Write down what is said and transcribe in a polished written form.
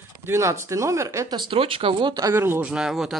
12 номер, это строчка вот оверложная. Вот.